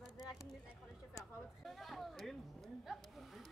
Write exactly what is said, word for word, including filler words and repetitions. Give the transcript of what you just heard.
זה רק אם זה יכול לשפר, אנחנו לא מצליחים.